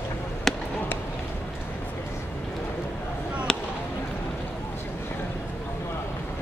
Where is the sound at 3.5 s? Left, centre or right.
Centre.